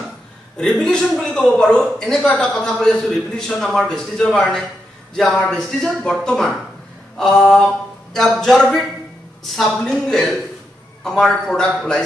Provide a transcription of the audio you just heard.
Revolution বুলি ক'ব পাৰোঁ। এনেকুৱা এটা কথা কৈ আছোঁ, ৰিভলিউশ্যন আমাৰ ভেষ্টিজৰ কাৰণে, যে আমাৰ ভেষ্টিজত বৰ্তমান এবজৰ্বিট ছাবলিংগুৱেল আমাৰ প্ৰডাক্ট ওলাইছে।